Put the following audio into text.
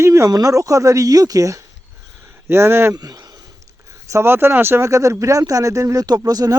Bilmiyorum, bunlar o kadar yiyor ki. Yani sabahtan akşama kadar birer taneden bile toplasa ne.